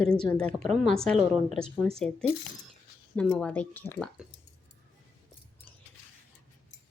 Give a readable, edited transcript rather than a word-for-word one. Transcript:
பிரிஞ்சு வந்ததுக்கப்புறம் மசாலா ஒரு 1.5 ஸ்பூன் சேர்த்து நம்ம வதக்கிடலாம்.